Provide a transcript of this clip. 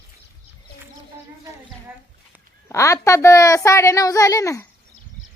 आता 9:30 झाले ना.